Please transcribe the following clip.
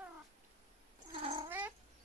(no speech)